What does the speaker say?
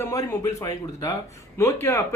மாதிரி மொபைல்ஸ் வாங்கி கொடுத்துட்டா நோக்கியா அப்போ.